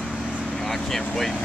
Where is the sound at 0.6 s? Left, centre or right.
Centre.